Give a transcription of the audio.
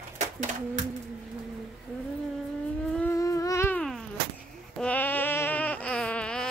(no speech)